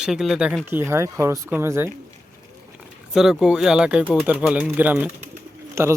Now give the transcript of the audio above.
শিখলে দেখেন কি হয়, খরচ কমে যায়। যারা এলাকায় কবুতর পালেন গ্রামে, তারা।